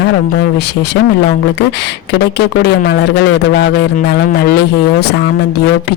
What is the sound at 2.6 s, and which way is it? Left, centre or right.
Speech, left.